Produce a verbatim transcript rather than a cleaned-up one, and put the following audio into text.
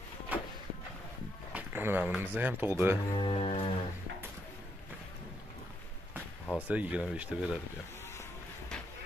Mana bunimiz ham tug'di. Hozir yigirma beshta beradi bu ham.